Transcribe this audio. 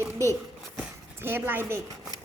เด็ก เทปลายเด็ก